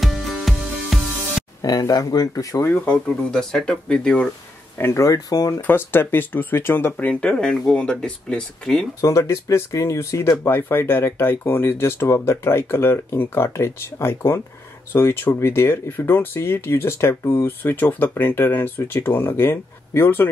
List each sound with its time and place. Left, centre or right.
0.0 s music: centre
1.6 s speech: left
2.7 s speech: centre
4.7 s speech: left
5.3 s speech: left
5.6 s speech: left
7.0 s speech: centre
9.0 s speech: left